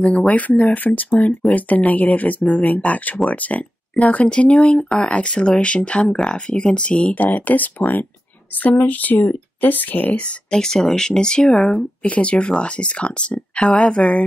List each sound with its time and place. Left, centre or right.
0.3 s speech: left
6.1 s speech: centre
7.2 s speech: left
10.5 s speech: centre
12.1 s speech: left